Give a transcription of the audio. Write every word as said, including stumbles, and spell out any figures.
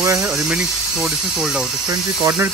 हुआ है और रिमेनिंग प्लॉट इसमें सोल्ड आउट है। फ्रेंड्स ये कॉर्नर।